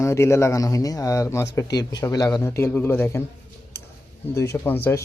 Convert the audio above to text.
Relay লাগানো হয়নি, আর MOSFET TLP সবই লাগানো। টিএলপিগুলো দেখেন 250।